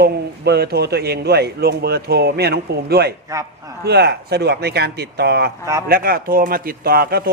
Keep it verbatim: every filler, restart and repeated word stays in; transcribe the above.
ลงเบอร์โทรตัวเองด้วย ลงเบอร์โทรแม่น้องภูมิด้วย ครับอ่า เพื่อสะดวกในการติดต่อ ครับ แล้วก็โทรมาติดต่อก็โทร